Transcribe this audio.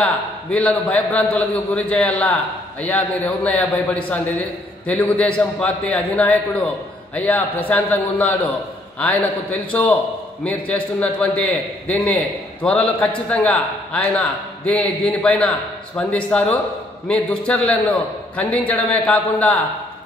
వీళ్ళను భయభ్రాంతులకు గురి చేయాలా? అయ్యా, మీరు ఎవరినయ్యా భయపడిస్తాండేది? తెలుగుదేశం పార్టీ అధినాయకుడు అయ్యా ప్రశాంతంగా ఉన్నాడు. ఆయనకు తెలుసు మీరు చేస్తున్నటువంటి దీన్ని. త్వరలో ఖచ్చితంగా ఆయన దీనిపైన స్పందిస్తారు. మీ దుశ్చర్యలను ఖండించడమే కాకుండా.